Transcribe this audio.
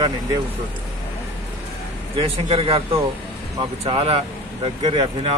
నిండే ఉంటుంది. జయశంకర్ గారితో మాకు చాలా దగ్గరి.